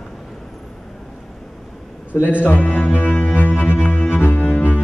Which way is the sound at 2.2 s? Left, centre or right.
Left.